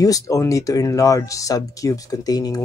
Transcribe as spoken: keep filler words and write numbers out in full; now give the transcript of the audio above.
Used only to enlarge subcubes containing.